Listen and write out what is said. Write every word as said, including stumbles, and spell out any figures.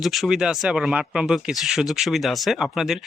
সুযোগ সুবিধা আছে, আবার মাঠ পাম্পেও কিছু সুযোগ সুবিধা আছে আপনাদের।